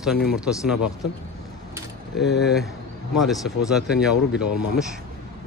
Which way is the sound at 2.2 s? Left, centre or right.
Left.